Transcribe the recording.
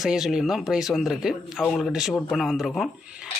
செய்ய சொல்லியிருந்தோம். ப்ரைஸ் வந்திருக்கு. அவங்களுக்கு டிஸ்ட்ரிபியூட் பண்ண வந்திருக்கோம்.